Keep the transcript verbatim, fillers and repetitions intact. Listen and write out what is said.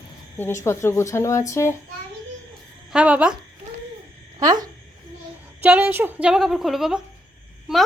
জিনিসপত্র গোছানো আছে। হ্যাঁ বাবা, হ্যাঁ চলো এসো, জামা কাপড় খোলো বাবা। মা।